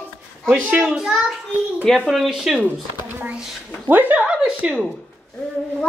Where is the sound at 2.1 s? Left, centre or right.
Centre.